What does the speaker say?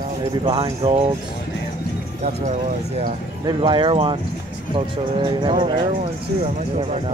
Maybe behind Gold's. That's where I was, yeah. Maybe by Erewhon. Folks over there, you never know. Erewhon too. I might go back.